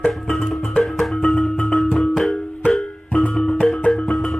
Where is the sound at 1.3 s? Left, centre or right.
Centre.